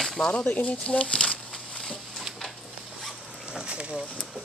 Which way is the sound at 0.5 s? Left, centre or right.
Left.